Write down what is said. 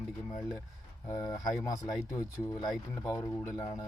വണ്ടിക്ക് മുകളിൽ high mass light വെച്ചു, ലൈറ്റിന്റെ പവർ കൂടുതലാണ്.